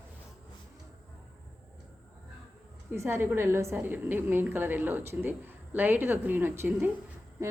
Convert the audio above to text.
ఈ శారీ కూడా ఎల్లో శారీ అండి. Main colour yellow వచ్చింది, లైట్గా గ్రీన్ వచ్చింది. నేను.